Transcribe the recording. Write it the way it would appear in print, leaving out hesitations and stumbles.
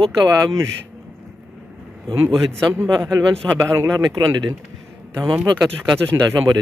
Woka wa mji. Wahedisa mtru mba hali pvanu swahaba arongola harina Kur'ani deni. Tamam, katsushinda jua mbo de.